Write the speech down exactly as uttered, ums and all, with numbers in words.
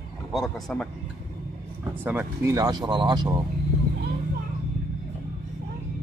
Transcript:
البركة سمك سمك نيل عشرة على عشرة.